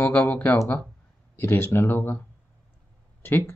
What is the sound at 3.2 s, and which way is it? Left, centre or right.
Speech, left.